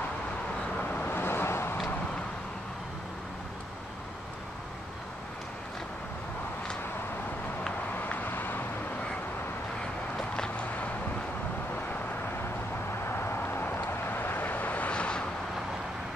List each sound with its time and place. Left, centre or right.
0.7 s vehicle: left
8.0 s vehicle: left
10.3 s a sound: centre
13.0 s vehicle: left; by 15.2 s centre